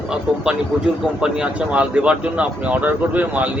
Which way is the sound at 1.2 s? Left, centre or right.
Centre.